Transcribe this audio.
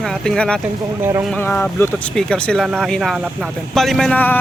Tingnan natin kung merong mga Bluetooth speaker sila na hinahanap natin. Bali may na